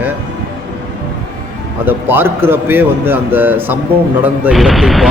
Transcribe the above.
அதை பார்க்கிறப்பே வந்து அந்த சம்பவம் நடந்த இடத்தை.